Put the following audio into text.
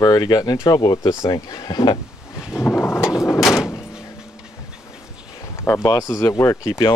I've already gotten in trouble with this thing. Our bosses at work keep yelling.